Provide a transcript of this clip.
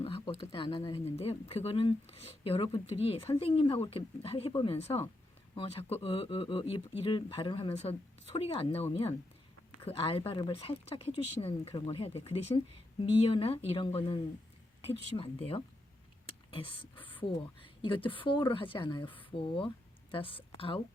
하고 어떨 때 안 하나요 했는데요. 그거는 여러분들이 선생님하고 이렇게 해보면서 자꾸 이를 발음하면서 소리가 안 나오면 그 R 발음을 살짝 해주시는 그런 걸 해야 돼요. 그 대신 mir나 이런 거는 해주시면 안 돼요. S4 이것도 4를 하지 않아요. 4 das.